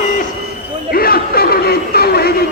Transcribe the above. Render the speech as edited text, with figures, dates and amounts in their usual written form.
72 কোটি তৌহিদি।